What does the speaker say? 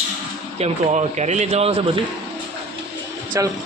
કેમ કે ક્યારે લઈ જવાનું છે બધું. ચાલ.